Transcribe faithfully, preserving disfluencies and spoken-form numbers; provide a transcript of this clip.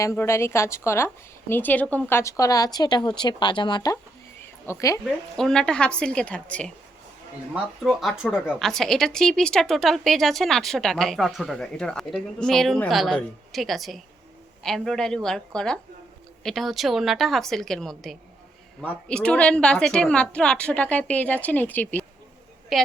Embroidery কাজ করা, নিচে এরকম কাজ করা আছে। এটা হচ্ছে পাজামাটা। ওকে, ওড়নাটা হাফ সিল্কে থাকছে। মাত্র আটশো টাকা। আচ্ছা, এটা থ্রি পিসটা টোটাল পেয়ে যাচ্ছেন আটশো টাকায়। মাত্র আটশো টাকা। এটা এটা কিন্তু মেরুন কালার, ঠিক আছে, এমব্রয়ডারি ওয়ার্ক করা। এটা হচ্ছে ওড়নাটা হাফ সিল্কের মধ্যে। স্টুডেন্ট বাজেটে মাত্র আটশো টাকায় পেয়ে যাচ্ছেন এই থ্রি পিস।